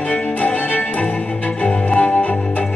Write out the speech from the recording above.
(no speech)